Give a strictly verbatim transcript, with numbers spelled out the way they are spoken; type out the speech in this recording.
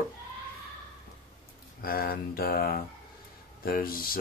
And uh, there's.